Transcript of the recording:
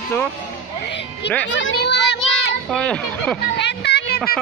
Tuh. Dek. Oh iya.